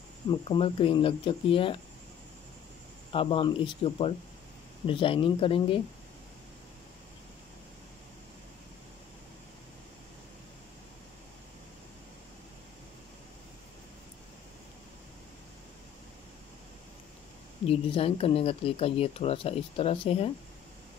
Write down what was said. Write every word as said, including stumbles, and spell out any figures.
मुकम्मल क्रीम लग चुकी है। अब हम इसके ऊपर डिज़ाइनिंग करेंगे। ये डिज़ाइन करने का तरीका ये थोड़ा सा इस तरह से है।